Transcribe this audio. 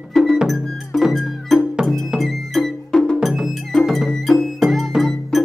(no speech)